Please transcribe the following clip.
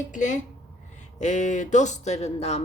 Dostlarından.